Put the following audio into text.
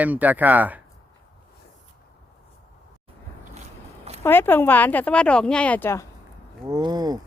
Dakar. พอเฮ็ดเพิงหวานจ้ะแต่ว่าดอกใหญ่อะจ้ะ โอ้.